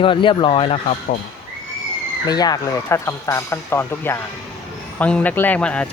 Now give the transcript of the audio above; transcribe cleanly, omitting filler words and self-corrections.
ก็เรียบร้อยแล้วครับผม ไม่ยากเลยถ้าทำตามขั้นตอนทุกอย่าง บางแรกๆมันอาจจะ